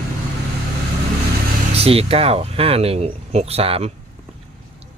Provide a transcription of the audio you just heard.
49 51 63